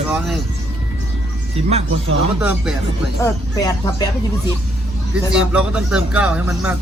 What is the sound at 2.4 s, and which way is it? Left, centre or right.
Speech, centre.